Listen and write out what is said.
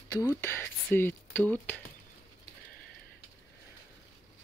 Цветут, цветут.